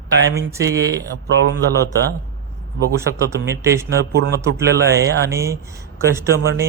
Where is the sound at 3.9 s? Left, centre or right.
Right.